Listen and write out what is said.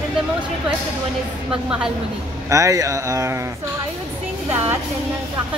And the most requested one is Magmahal Muli. Ay, oo. So I would sing that and.